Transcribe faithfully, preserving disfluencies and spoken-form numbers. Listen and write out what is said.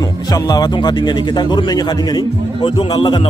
Inshallah watun khadingani kita ngor mengi khadingani o do Allah.